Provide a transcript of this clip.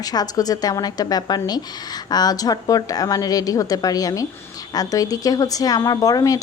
সাজগোজের তেমন একটা ব্যাপার নেই, ঝটপট মানে রেডি হতে পারি আমি। তো এদিকে হচ্ছে আমার বড় মেয়েটা।